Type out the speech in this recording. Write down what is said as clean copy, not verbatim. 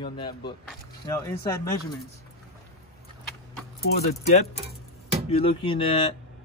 On that book. Now inside measurements. For the depth, you're looking at